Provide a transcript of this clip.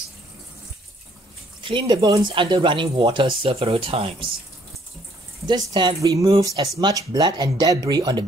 Clean the bones under running water several times. This step removes as much blood and debris on the